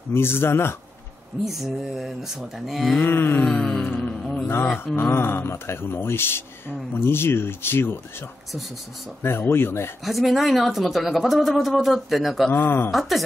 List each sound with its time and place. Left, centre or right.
0.1 s speech: left
1.4 s speech: centre
3.0 s speech: left
3.4 s a sound: centre
4.5 s speech: left
9.2 s speech: left
10.0 s speech: centre
12.5 s speech: left